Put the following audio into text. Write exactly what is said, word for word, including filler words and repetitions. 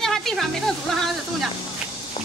那地方没弄走了，还是种的。